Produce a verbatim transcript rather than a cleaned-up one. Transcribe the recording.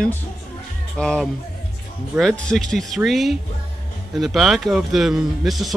Um, Red sixty-three in the back of the Mississauga.